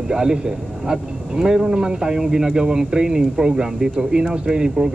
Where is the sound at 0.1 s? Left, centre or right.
Centre.